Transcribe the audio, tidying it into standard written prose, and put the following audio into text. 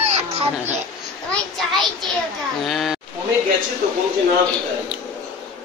তোমায় চাইছে ওটা। হ্যাঁ। কমে গেছে তো, কমছে না কোথায়?